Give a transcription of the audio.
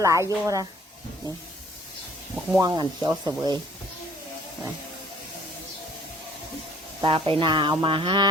หลายอยู่นะ นี่ บักม่วงอันเขียวเสวย นะ ตาไปนาเอามาให